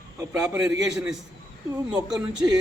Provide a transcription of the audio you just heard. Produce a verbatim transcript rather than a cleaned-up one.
Proper irrigation ఇస్తూ మొక్క నుంచి.